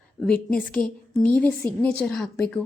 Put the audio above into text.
ವಿಟ್ನೆಸ್ಗೆ ನೀವೇ ಸಿಗ್ನೇಚರ್ ಹಾಕಬೇಕು.